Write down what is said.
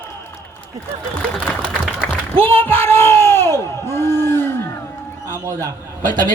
બૂમો પાડો. આ મોજા ભાઈ તમે.